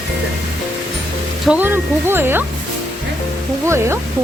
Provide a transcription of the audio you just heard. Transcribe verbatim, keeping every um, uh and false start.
저거는 복어예요? 네? 복어예요?